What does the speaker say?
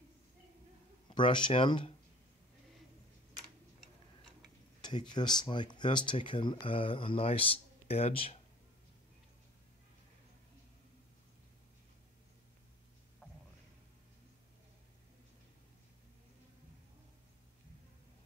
Brush end. Take this like this, take a nice edge.